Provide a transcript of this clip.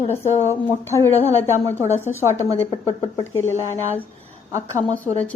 थोडंसं मोठा व्हिडिओ झाला, त्यामुळे थोडंसं शॉर्टमध्ये पटपट पटपट केलेलं आहे. आणि आज अख्खा मसुराची.